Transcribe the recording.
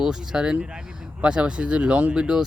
Post ছাড়েন, পাশাপাশি যদি লং ভিডিও।